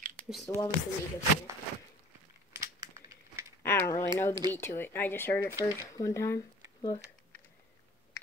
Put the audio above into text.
This is the one with the music in it. I don't really know the beat to it. I just heard it for one time. Look.